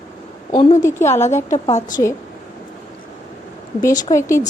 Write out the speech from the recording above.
অন্যদিকে আলাদা একটা পাত্রে বেশ কয়েকটি।